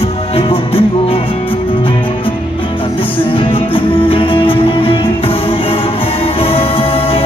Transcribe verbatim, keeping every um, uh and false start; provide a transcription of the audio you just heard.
Y contigo también sentí.